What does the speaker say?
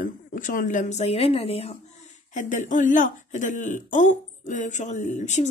شغل مزيرين عليها. هذا ال O لا، هذا ال O شغل ماشي.